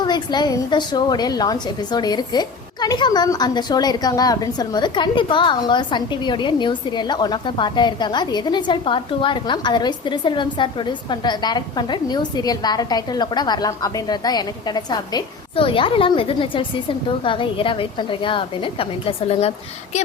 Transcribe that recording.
வீக்ஸ்ல இந்த ஷோவோடைய launch episode இருக்கு. Kanika ma'am அந்த ஷோல இருக்காங்க அப்படின்னு சொல்லும்போது கண்டிப்பா அவங்க சன் டிவியோடைய நியூ சீரியல்ல one of the பார்ட்டா இருக்காங்க. அது எதிர்நீச்சல் பார்ட் 2வா இருக்கலாம். Otherwise Thiruselvam sir produce பண்ற, டைரக்ட் பண்ற நியூ சீரியல் வேற டைட்டில்ல கூட வரலாம் அப்படின்றது தான் எனக்கு கிடைச்ச அப்டேட். ஸோ யாரெல்லாம் எதிர்நீச்சல் சீசன் 2க்காக ஈகரா வெயிட் பண்றீங்க அப்படின்னு கமெண்ட்ல சொல்லுங்க. ஓகே.